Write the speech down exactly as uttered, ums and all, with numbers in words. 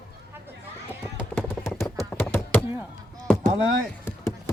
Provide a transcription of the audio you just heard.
เนี่ย เอาเลย